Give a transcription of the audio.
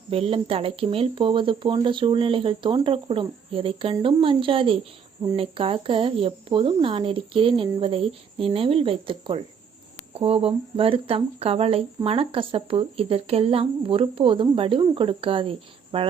வெள்ளம் தலைக்கு மேல் போவது போன்ற சூழ்நிலைகள் தோன்றக்கூடும். எதை கண்டும் அஞ்சாதே. உன்னை காக்க எப்போதும் நான் இருக்கிறேன் என்பதை நினைவில் வைத்துக்கொள். கோபம், வருத்தம், கவலை, மனக்கசப்பு இதற்கெல்லாம் ஒருபோதும் வடிவம் கொடுக்காதே.